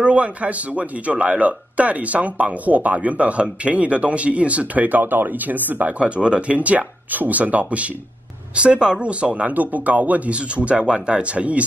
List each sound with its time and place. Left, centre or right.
0.0 s speech: right